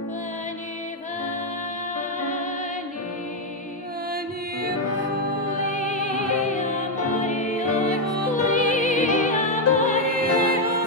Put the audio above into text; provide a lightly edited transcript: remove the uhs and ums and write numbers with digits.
Veni, veni, veni, qui amorior, qui amorior.